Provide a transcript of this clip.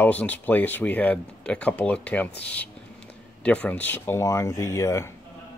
Thousandths place, we had a couple of tenths difference along the